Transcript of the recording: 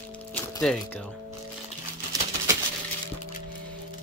There you go.